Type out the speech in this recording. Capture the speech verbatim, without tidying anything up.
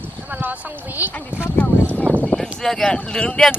Mà lò xong ví. Anh phải khớp đầu này. Xưa kìa, đứng đen.